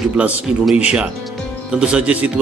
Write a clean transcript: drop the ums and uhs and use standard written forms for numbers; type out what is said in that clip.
17 Indonesia. Tentu saja situasi